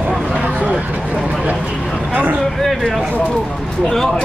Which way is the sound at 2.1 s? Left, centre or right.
Right.